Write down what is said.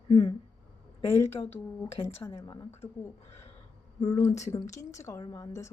매일 껴도 괜찮을 만한? 그리고 물론 지금 낀 지가 얼마 안 돼서.